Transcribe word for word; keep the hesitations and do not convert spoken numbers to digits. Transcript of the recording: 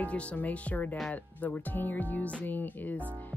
So make sure that the routine you're using is